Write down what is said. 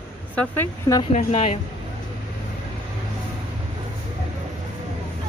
صافي حنا رحنا هنايا.